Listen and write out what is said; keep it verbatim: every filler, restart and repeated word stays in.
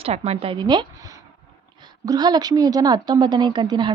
Start ಮಾಡ್ತಾ ಇದ್ದೀನಿ. ಗೃಹಲಕ್ಷ್ಮಿ ಯೋಜನಾ ಹತ್ತೊಂಬತ್ತನೇ ಕಂತಿನ ಹಣ.